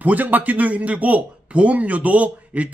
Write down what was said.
보장받기도 힘들고 보험료도 일단.